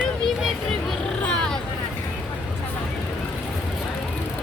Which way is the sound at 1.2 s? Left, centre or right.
Centre.